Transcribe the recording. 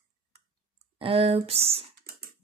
Oops.